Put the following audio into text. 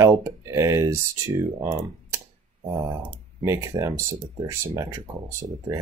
Help is to make them so that they're symmetrical, so that they